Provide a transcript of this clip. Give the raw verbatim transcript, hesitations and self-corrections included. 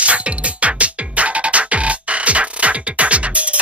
(no speech)